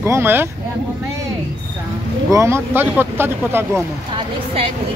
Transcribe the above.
Goma é? É a goma é essa. Goma, tá de quanto a goma? Tá de 7.